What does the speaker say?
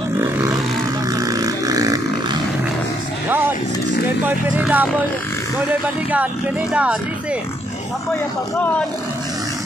Yon, Jepoy Pineda, Boy Bandigan, Pineda, DC, Apoy Apakon.